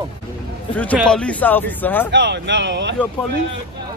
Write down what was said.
Future police officer, huh? Oh, no. You a police?